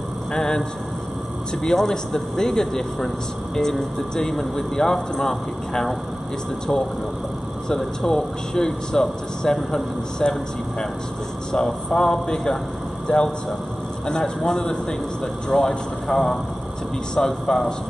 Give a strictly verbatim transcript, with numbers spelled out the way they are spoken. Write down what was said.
And to be honest, the bigger difference in the Demon with the aftermarket cowl is the torque number. So the torque shoots up to seven hundred and seventy pounds-feet, so a far bigger delta. And that's one of the things that drives the car to be so fast.